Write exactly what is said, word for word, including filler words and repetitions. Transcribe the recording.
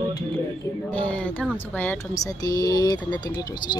다 ང ཚོ ག ཡ ཁྲོམ ས དེ ད ད དེ འདྲ འགྲོ ཅི།